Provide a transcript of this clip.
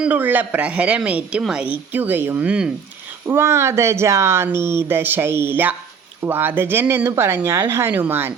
കൊണ്ടുള്ള പ്രഹരമേറ്റ് മരിക്കുകയും വാതജാനീതശൈല, വാതജൻ എന്ന് പറഞ്ഞാൽ ഹനുമാൻ.